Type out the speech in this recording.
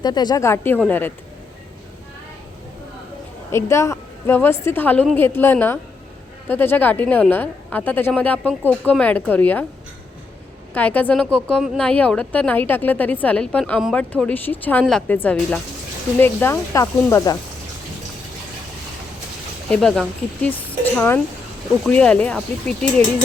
तर त्याच्या गाठी होणार आहेत. एकदा व्यवस्थित हलवून घेतलं ना तर त्याच्या गाठी नाही होणार. आता त्याच्यामध्ये आपण कोकम ॲड करूया. काय काय जण कोकम नाही आवडत तर नाही टाकलं तरी चालेल, पण आंबट थोडीशी छान लागते चवीला. तुम्ही एकदा टाकून बघा. हे बघा किती छान उकळी आले. आपली पिठी रेडी.